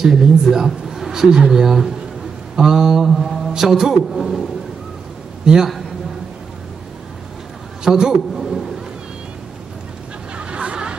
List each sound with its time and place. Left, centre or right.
0.0 s speech: centre
3.2 s mantra: centre
3.5 s a man's voice: centre
5.4 s a man's voice: centre
7.8 s a man's voice: centre
10.3 s a sound: right